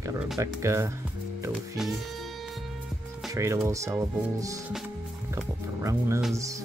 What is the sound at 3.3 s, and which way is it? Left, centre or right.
Speech, centre.